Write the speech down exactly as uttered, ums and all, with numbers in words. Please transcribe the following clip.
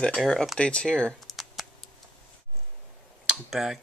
The air updates here. Back.